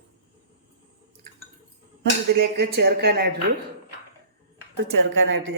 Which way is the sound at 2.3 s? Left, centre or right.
Right.